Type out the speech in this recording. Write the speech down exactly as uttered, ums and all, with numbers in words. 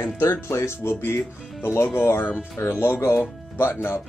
In third place will be the logo arm or logo button up.